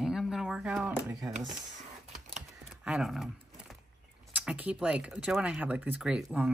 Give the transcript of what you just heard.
I'm gonna work out because I don't know. I keep like, Joe and I have like these great long